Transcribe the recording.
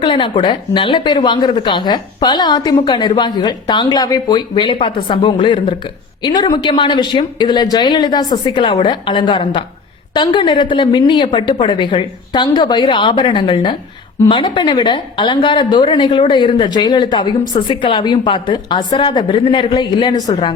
கூட நல்ல பேர் வாங்குறதுக்காக பல அதிமுக நிர்வாகிகள் தாங்களாவே போய் வேலை பார்த்த சம்பவங்களும் இருந்திருக்கு. இன்னொரு முக்கியமான விஷயம் இதுல ஜெயலலிதா சசிகலாவோட அலங்காரம் தான். தங்க நிறத்துல மின்னிய பட்டு புடவைகள், தங்க வைர ஆபரணங்கள்னு மணப்பெண்ணை விட அலங்கார தோரணைகளோட இருந்த ஜெயலலிதாவையும் சசிகலாவையும் பார்த்து அசராத விருந்தினர்களே இல்லைன்னு சொல்றாங்க.